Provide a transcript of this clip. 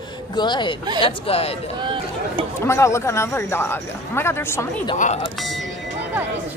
Good. That's good. Oh my god, look, another dog. Oh my god, there's so many dogs.